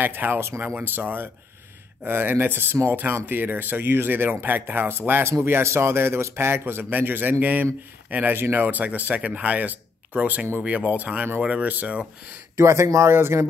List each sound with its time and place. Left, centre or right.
0.0 s speech: right
8.3 s speech: right
8.5 s speech: right
12.5 s speech: right
13.1 s speech: right